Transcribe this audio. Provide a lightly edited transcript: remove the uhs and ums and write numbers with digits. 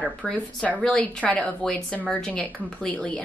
Waterproof, so I really try to avoid submerging it completely.